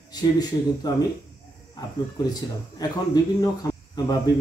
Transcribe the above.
সে বিষয়ে কিন্তু আমি আপলোড করেছিলাম। এখন বিভিন্ন বা বিভিন্ন।